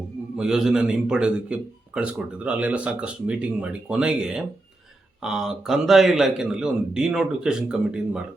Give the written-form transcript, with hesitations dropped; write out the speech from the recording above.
ಯೋಜನೆಯನ್ನು ಹಿಂಪಡೆಯೋದಕ್ಕೆ ಕಳಿಸ್ಕೊಟ್ಟಿದ್ರು. ಅಲ್ಲೆಲ್ಲ ಸಾಕಷ್ಟು ಮೀಟಿಂಗ್ ಮಾಡಿ ಕೊನೆಗೆ ಕಂದಾಯ ಇಲಾಖೆಯಲ್ಲಿ ಒಂದು ಡಿನೋಟಿಫಿಕೇಷನ್ ಕಮಿಟಿಯನ್ನು ಮಾಡಿದ್ರು.